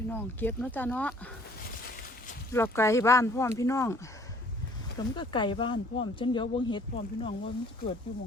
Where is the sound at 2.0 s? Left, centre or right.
Left.